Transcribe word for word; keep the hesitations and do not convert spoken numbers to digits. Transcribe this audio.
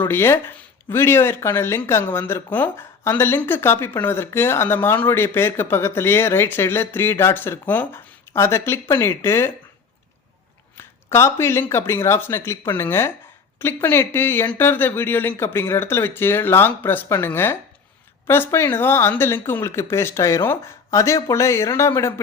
உடைய வீடியோவிற்கான லிங்க் அங்கே வந்திருக்கும். அந்த லிங்க்கை காப்பி பண்ணுவதற்கு அந்த மாணவருடைய பெயருக்கு பக்கத்துலேயே ரைட் சைடில் த்ரீ டாட்ஸ் இருக்கும். அதை கிளிக் பண்ணிவிட்டு காப்பி லிங்க் அப்படிங்கிற ஆப்ஷனை கிளிக் பண்ணுங்கள். கிளிக் பண்ணிவிட்டு enter the video link அப்படிங்கிற இடத்துல வச்சு லாங் ப்ரெஸ் பண்ணுங்கள். ப்ரெஸ் பண்ணினதும் அந்த லிங்க் உங்களுக்கு பேஸ்ட் ஆயிரும். அதே போல் இரண்டாம் இடம்.